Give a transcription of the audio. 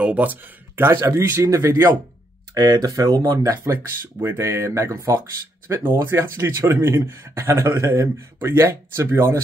Robot. Guys, have you seen the video? The film on Netflix with Megan Fox. It's a bit naughty, actually, do you know what I mean? And, but yeah, to be honest,